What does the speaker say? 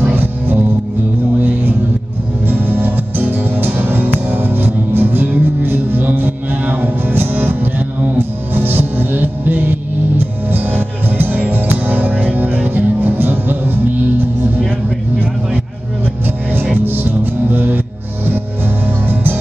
All the way from the river mouth down to the bay, and above me the songbirds.